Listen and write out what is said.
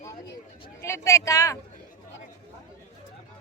Clip ಬೇಕಾ?